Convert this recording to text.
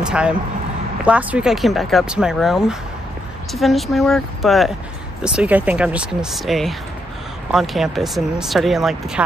Time. Last week I came back up to my room to finish my work, but this week I think I'm just gonna stay on campus and study in like the